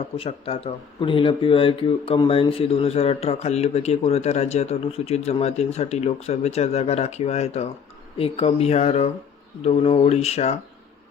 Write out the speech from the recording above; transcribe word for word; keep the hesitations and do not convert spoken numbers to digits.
टाकू शकतात. पुढील P Y Q combine C दोन हजार अठरा. खालीलपैकी कोणत्या राज्यात अनुसूचित जमातींसाठी लोकसभेच्या जागा राखीव आहेत? एक बिहार, दोन ओडिशा.